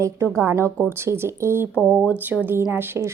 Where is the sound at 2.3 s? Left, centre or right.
Right.